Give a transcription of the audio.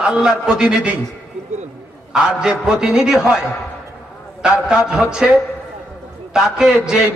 আল্লাহর প্রতিনিধি। আর যে প্রতিনিধি হয় তার কাজ হচ্ছে তাকে যে